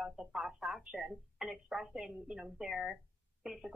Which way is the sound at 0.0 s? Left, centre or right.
Centre.